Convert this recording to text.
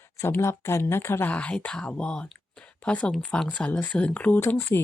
สำหรับกันนคราให้ถาวร พระทรงฟังสรรเสริญครูทั้งสี่